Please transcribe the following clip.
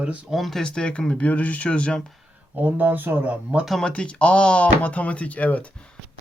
10 teste yakın bir biyoloji çözeceğim. Ondan sonra matematik. Aa, matematik, evet.